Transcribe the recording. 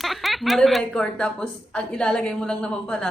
Marirecord, tapos ang ilalagay mo lang naman pala.